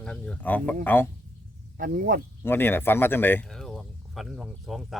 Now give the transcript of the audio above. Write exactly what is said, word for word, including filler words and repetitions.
กันอยู่ เอาเอา อันงวด งวดนี้แหละฝันมาจังได เออวังฝันวังสองสาม